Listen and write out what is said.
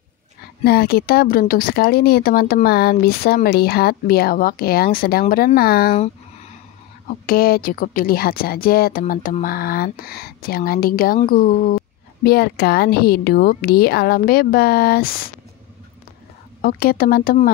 Nah, kita beruntung sekali nih teman-teman bisa melihat biawak yang sedang berenang. Oke, cukup dilihat saja teman-teman. Jangan diganggu. Biarkan hidup di alam bebas. Oke teman-teman.